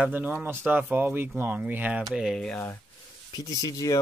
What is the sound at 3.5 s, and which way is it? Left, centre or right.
Speech, left.